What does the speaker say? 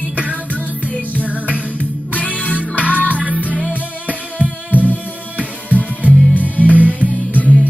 Conversation with myself.